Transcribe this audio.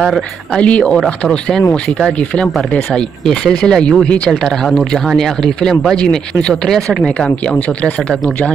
अली और अख्तर हुसैन मौसीकार की फिल्म परदेस आई। ये सिलसिला यूँ ही चलता रहा। नूरजहां ने आखिरी फिल्म बाजी में 1963 में काम किया। 1963 तक नूरजहां।